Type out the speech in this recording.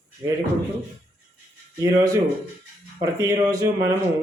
వేడుకుంటూ, ఈరోజు ప్రతిరోజు మనము.